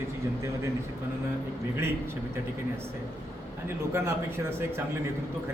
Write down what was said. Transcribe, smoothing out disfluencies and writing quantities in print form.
जनतेमध्ये निश्चितपणानं एक वेगळी छबी त्या ठिकाणी असते आणि लोकांना अपेक्षित असं एक चांगलं नेतृत्व.